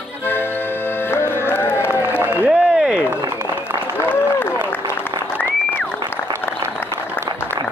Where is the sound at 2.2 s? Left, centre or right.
Centre.